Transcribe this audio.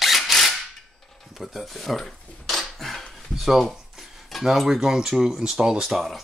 Put that there. All right. So now we're going to install the starter.